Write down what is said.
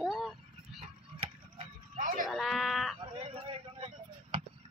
Wala.